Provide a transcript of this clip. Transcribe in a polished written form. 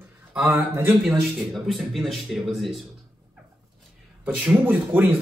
А найдем π на 4. Допустим, π на 4 вот здесь вот. Почему будет корень из